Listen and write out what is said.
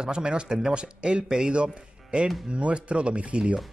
Más o menos tendremos el pedido en nuestro domicilio.